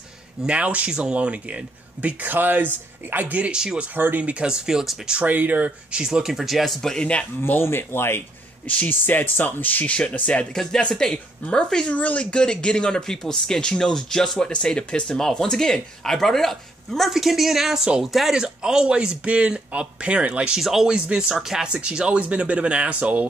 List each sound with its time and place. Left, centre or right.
0.5 s speech: right
4.2 s speech: right
5.2 s speech: right
6.0 s speech: centre
7.6 s speech: left
8.6 s speech: left
10.5 s speech: centre
11.9 s speech: left; by 18.3 s centre
18.3 s speech: centre
20.5 s speech: centre; by 23.2 s right